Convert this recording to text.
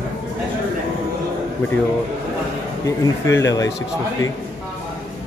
Meteor, ये Enfield है भाई 650।